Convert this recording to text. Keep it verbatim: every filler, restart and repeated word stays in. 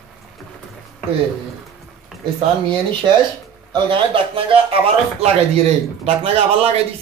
এই সান মিয়ানি শেষ। গায়ে ডাকনাগা আবারও লাগাই দিয়ে রে, ডাকনাগা আবার লাগাই দিছি।